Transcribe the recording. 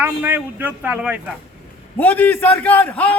काम नाही, उद्योग चालवायचा. मोदी सरकार. हा.